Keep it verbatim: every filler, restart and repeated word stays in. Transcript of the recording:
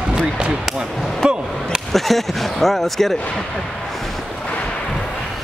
Three, two, one, boom! All right, let's get it.